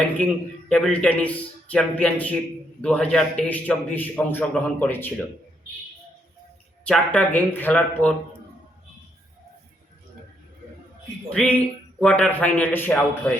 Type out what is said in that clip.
Ranking table tennis championship 2023-24 অংশগ্রহণ করেছিল। চারটা গেম খেলার পর প্রি কোয়ার্টার ফাইনালে সে আউট হয়ে।